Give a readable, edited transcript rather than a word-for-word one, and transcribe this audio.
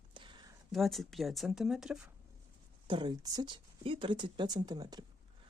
25 см, 30 і 35 см.